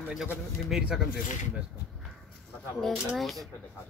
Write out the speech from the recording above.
मेरी शक्ल देखो तुम इसको। देखो।